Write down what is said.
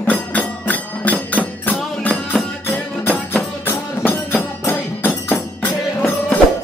पाहुना देवताको दर्शन पाई।